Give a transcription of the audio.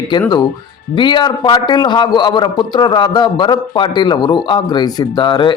ಎಂದು ಬಿಆರ್ ಪಾಟೀಲ್ ಹಾಗೂ ಅವರ ಪುತ್ರರಾದ ಭರತ್ ಪಾಟೀಲ್ ಅವರು ಆಗ್ರಹಿಸಿದ್ದಾರೆ.